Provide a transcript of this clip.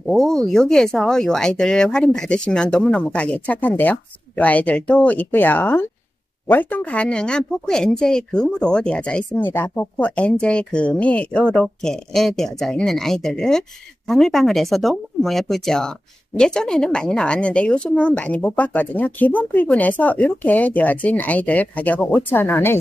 오, 여기에서 요 아이들 할인 받으시면 너무너무 가격 착한데요. 요 아이들도 있고요. 월동 가능한 포크 엔젤 금으로 되어져 있습니다. 포크 엔젤 금이 요렇게 되어져 있는 아이들을 방울방울해서 너무너무 예쁘죠. 예전에는 많이 나왔는데 요즘은 많이 못 봤거든요. 기본 풀분에서 이렇게 되어진 아이들 가격은 5,000원에.